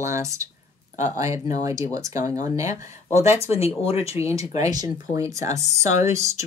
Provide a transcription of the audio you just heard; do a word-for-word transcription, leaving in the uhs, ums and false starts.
Last, I have no idea what's going on now. Well, that's when the auditory integration points are so strong.